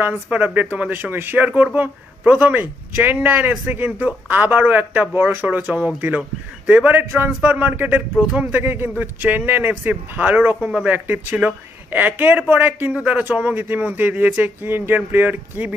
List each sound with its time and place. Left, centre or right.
0.0 s speech: right
6.9 s a man's voice: right
8.5 s speech: right
10.7 s a man's voice: centre